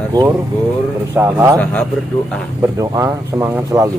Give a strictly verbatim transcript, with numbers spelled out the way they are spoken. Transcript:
Syukur, Syukur, berusaha, berusaha, berdoa. Berdoa, semangat selalu.